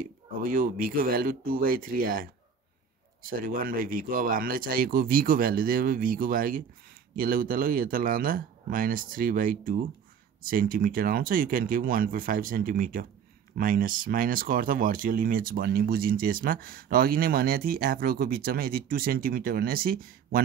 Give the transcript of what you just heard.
अब यो भीको भ्यालु 2/3 आयो, सरी, वान बाई भीको। अब हामीलाई चाहिएको भीको भ्यालु दियो। भीको लागि यसलाई उता लग्यो, यता लाँदा -3/2 centimeter आउँछ। You can keep 1.5 centimeter minus। माइनसको earth virtual image भन्ने बुझिन्छ यसमा। र अघि नै भनेको थिएँ, एफ र ओको बिचमा यदि 2 सेन्टिमिटर भनेपछि वान।